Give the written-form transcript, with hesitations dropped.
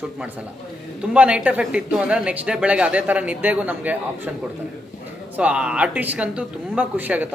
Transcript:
Shoot ಮಾಡಿಸಲ್ಲ. ತುಂಬ night effect ಇತ್ತು ಅಂದರೆ ನೆಕ್ಸ್ಟ್ ಡೇ ಬೆಳಗ್ಗೆ ಅದೇ ಥರ ನಿದ್ದೆಗೂ ನಮಗೆ ಆಪ್ಷನ್ ಕೊಡ್ತಾರೆ. ಸೊ ಆ ಆರ್ಟಿಸ್ಟ್ಗಂತೂ ತುಂಬ ಖುಷಿ ಆಗುತ್ತೆ.